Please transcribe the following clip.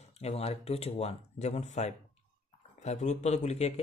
এবং আরেকটি হচ্ছে 1। যেমন 5, 5-এর উৎপাদকগুলি কে কে?